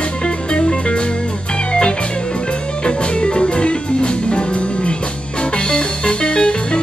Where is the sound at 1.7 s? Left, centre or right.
Left.